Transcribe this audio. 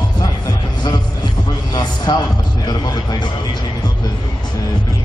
Tak, ten 0 nie pozwolił na scout, właściwie darmowy tutaj do poniżej minuty.